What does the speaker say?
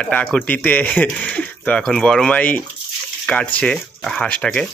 কাটাকুটিতে। তো এখন বড়মাই কাটছে হাঁসটাকে।